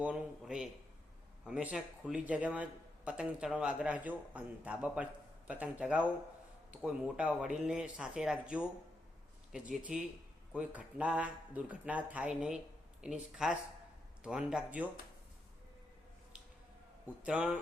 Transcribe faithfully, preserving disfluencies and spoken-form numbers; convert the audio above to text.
જોવાનું રહે. હંમેશા ખુલ્લી જગ્યામાં પતંગ ચડાવવાનો આગ્રહ રાખજો અને ધાબા પર પતંગ ચગાવો તો કોઈ મોટા વડીલને સાથે રાખજો કે જેથી કોઈ ઘટના દુર્ઘટના થાય નહીં, એની ખાસ ધ્યાન રાખજો. ઉત્તરાયણ.